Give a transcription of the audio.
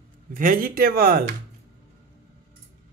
Vegetable.